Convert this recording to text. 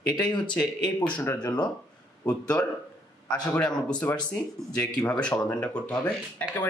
এটাই হচ্ছে এই প্রশ্নটার জন্য উত্তর। আশা করি আমরা বুঝতে পারছি যে কিভাবে সমাধানটা করতে হবে। একেবারে।